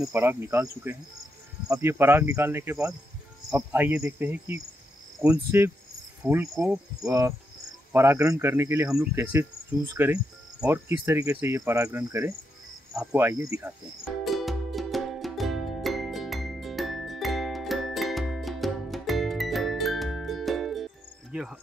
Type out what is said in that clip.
पराग निकाल चुके हैं। अब ये पराग निकालने के बाद अब आइए देखते हैं कि कौन से फूल को परागण करने के लिए हम लोग कैसे चूज़ करें और किस तरीके से ये परागण करें, आपको आइए दिखाते हैं। ये।